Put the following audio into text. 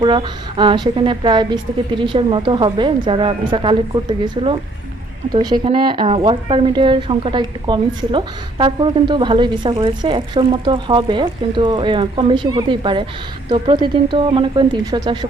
পুরো সেখানে প্রায় 20 থেকে 30-এর মতো হবে যারা ভিসা কালেক্ট করতে গেছিলো। তো সেখানে ওয়ার্ক পারমিটের সংখ্যাটা একটু কমই ছিল, তারপরেও কিন্তু ভালোই ভিসা হয়েছে, 100-র মতো হবে, কিন্তু কম বেশি হতেই পারে। তো প্রতিদিন তো মনে করেন 300-400।